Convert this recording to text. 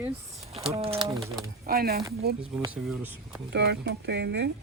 Aynen bu Biz bunu seviyoruz. 4.7.